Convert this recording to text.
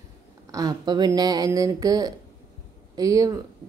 അപ്പോൾ പിന്നെ നിനക്ക് ഈ.